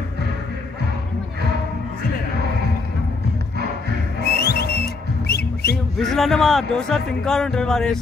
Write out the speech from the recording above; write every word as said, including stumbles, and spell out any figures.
Whistle అంటే మా దోశ టింకాడు ఉంటాడు వాడు.